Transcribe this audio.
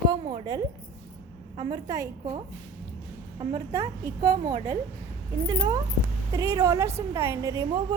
Model, Amrutha eco model. ఇందులో 3 rollers ఉంటాయండి. Removable.